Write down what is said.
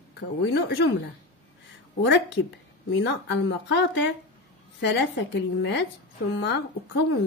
كون جملة. أركب من المقاطع ثلاث كلمات ثم أكون.